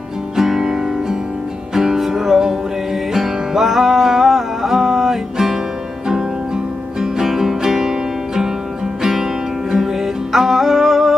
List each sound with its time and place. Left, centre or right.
0.4 s music: centre
9.7 s music: centre